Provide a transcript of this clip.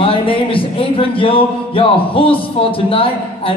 My name is Adrian Yeo, your host for tonight, and